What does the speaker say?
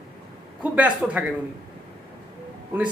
খুব ব্যস্ত থাকেন উনি। উনি।